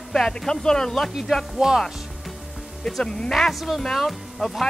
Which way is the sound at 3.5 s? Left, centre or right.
Centre.